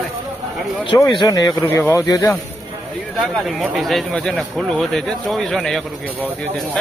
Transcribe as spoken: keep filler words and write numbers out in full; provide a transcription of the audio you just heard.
ચોવીસો ને એક રૂપિયા ભાવ થયો છે. મોટી સાઈઝમાં છે ને ખુલ્લું હોતે છે. ચોવીસો ને એક રૂપિયા ભાવ થયો છે.